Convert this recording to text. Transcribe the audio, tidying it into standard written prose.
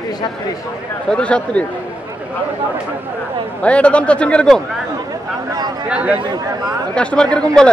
37 37। ভাই এটা দাম চাচ্ছেন কিরকম? আর কাস্টমার কিরকম বলে?